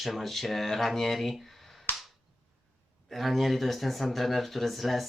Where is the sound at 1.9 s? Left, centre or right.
Left.